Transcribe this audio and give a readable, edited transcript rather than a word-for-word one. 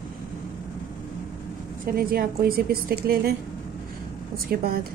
चलिए जी, आप कोई सी भी स्टिक ले लें। उसके बाद।